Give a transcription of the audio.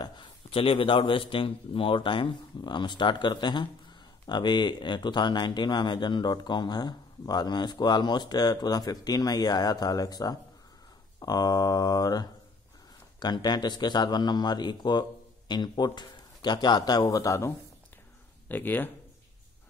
चलिए without wasting more time हम start करते हैं। अभी 2019 में Amazon.com है, बाद में इसको ऑलमोस्ट 2015 में ये आया था अलेक्सा। और कंटेंट इसके साथ 1 number eco input क्या क्या आता है वो बता दूं। देखिए।